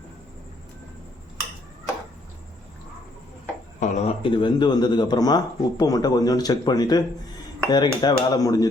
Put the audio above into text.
அவ்வளோதான். இது வெந்து வந்ததுக்கப்புறமா உப்பு மட்டும் கொஞ்சோண்டு செக் பண்ணிவிட்டு இறக்கிட்டா வேலை முடிஞ்சுது.